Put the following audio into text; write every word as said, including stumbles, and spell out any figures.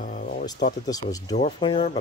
I always thought that this was Doerflinger, but